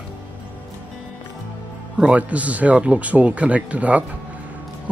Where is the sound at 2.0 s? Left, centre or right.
Centre.